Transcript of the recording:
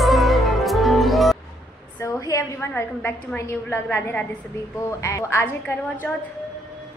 So hey everyone, welcome back to my new vlog. Radhe Radhe सभी को। And आज है करवा चौथ।